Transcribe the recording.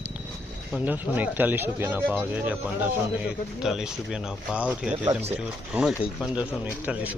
1541 રૂપિયાના ભાવ છે. 1541 રૂપિયાના ભાવ થયા છે. તમે જુઓ. ઘણો થઈ ગયો. 1541.